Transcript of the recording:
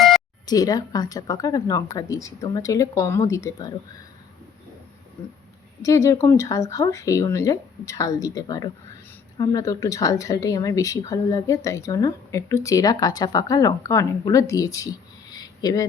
চেরা কাঁচা পাকা লঙ্কা দিয়েছি, তোমরা চাইলে কমও দিতে পারো। যে যেরকম ঝাল খাও সেই অনুযায়ী ঝাল দিতে পারো। আমরা তো একটু ঝাল ঝালটাই আমার বেশি ভালো লাগে, তাই জন্য একটু চেরা কাঁচা পাকা লঙ্কা অনেকগুলো দিয়েছি। এবার।